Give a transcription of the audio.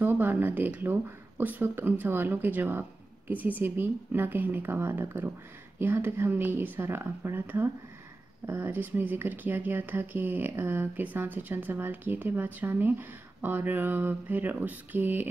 100 बार ना देख लो, उस वक्त उन सवालों के जवाब किसी से भी ना कहने का वादा करो। यहाँ तक हमने ये सारा पढ़ा था, जिसमें ज़िक्र किया गया था कि किसान से चंद सवाल किए थे बादशाह ने और फिर उसके।